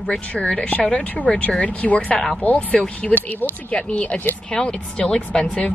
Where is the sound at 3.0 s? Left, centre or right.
Centre.